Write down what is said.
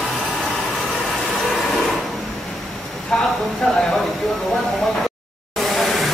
他分出来，我就叫我。